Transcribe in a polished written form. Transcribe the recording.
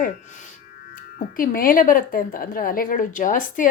ಉಕ್ಕಿ ಮೇಲೆ ಬರುತ್ತೆ ಅಂತ, ಅಂದರೆ ಅಲೆಗಳು ಜಾಸ್ತಿ.